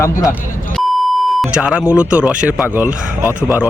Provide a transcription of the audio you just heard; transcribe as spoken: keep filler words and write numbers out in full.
রামপুরা। যারা মূলত রসের পাগল অথবা।